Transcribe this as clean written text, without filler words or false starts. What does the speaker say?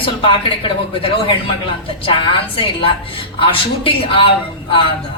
ಸ್ವಲ್ಪ ಆ ಕಡೆ ಈ ಕಡೆ ಹೋಗ್ಬೇಕಾದ್ರೆ, ಓ ಹೆಣ್ಮಗಳ ಅಂತ ಚಾನ್ಸೇ ಇಲ್ಲ. ಆ ಶೂಟಿಂಗ್ ಆ.